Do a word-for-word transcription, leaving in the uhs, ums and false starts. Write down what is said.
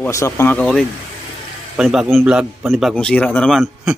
What's up mga kaorig? Panibagong vlog, panibagong sira na naman.